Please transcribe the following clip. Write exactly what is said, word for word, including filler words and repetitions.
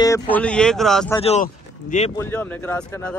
ये पुल, ये क्रॉस था जो, ये पुल जो हमने क्रॉस करना था।